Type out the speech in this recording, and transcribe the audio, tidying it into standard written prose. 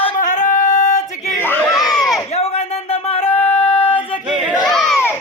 महाराज की, योगानंद महाराज की.